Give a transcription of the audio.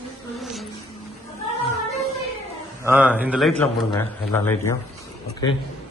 இந்த லைட்லாம் போடுங்க, எல்லா லைட்டையும். ஓகே.